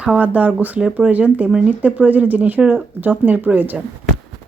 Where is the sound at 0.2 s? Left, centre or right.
Right.